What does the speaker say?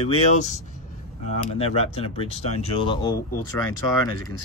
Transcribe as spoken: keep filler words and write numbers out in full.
Wheels, um, and they're wrapped in a Bridgestone Dueler all, all-terrain tyre, and as you can see,